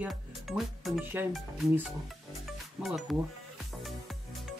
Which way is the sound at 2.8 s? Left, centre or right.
Centre.